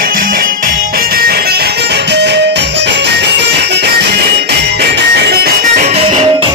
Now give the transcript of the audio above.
(no speech)